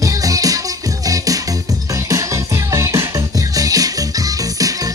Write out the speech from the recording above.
(no speech)